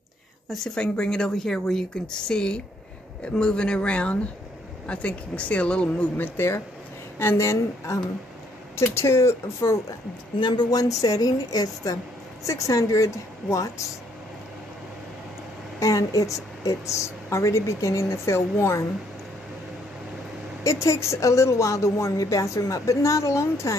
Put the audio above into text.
Let's see if I can bring it over here where you can see it moving around. I think you can see a little movement there. And then to two for number one setting is the 600 watts, and it's already beginning to feel warm. It takes a little while to warm your bathroom up, but not a long time.